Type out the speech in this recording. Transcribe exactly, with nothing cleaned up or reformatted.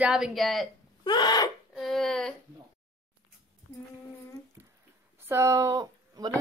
Dab and get. Eh. Mm. So, what